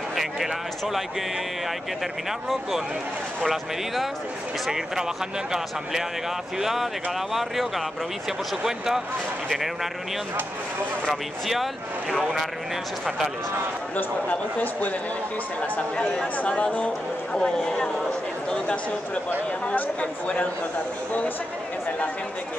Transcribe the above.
En que solo hay que terminarlo con las medidas y seguir trabajando en cada asamblea de cada ciudad, de cada barrio, cada provincia por su cuenta, y tener una reunión provincial y luego unas reuniones estatales. Los portavoces pueden elegirse en la asamblea del sábado o, en todo caso, proponíamos que fueran rotativos entre la gente que